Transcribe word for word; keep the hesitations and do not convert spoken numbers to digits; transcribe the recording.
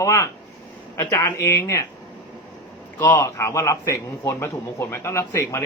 ราะว่า อาจารย์เองเนี่ย ก็ถามว่ารับเสกมงคลวัตถุมงคลไหมก็รับเสกมา